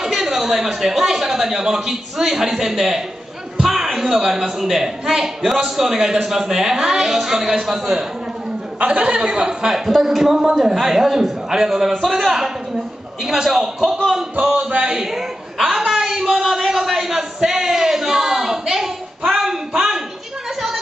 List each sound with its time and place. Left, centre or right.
0.0 s a man's voice: centre
8.8 s speech: right
9.8 s speech: centre
14.7 s a sound: right